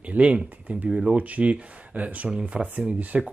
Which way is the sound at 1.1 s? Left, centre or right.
Right.